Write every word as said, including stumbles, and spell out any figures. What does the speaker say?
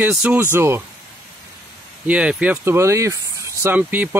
Suso. Yeah, if you have to believe some people.